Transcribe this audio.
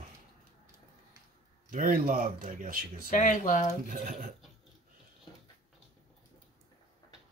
Very loved, I guess you could say. Very loved.